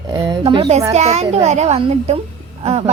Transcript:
നമ്മൾ bus stand വരെ വന്നിട്ടും.